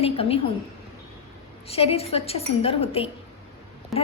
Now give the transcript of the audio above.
कमी होऊन शरीर स्वच्छ सुंदर होते.